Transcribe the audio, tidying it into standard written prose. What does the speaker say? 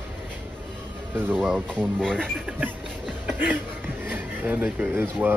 There's a wild coon boy. That nigga is wild.